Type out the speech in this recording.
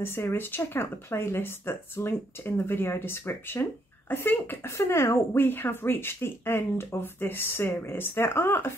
The series, check out the playlist that's linked in the video description. I think for now we have reached the end of this series. There are a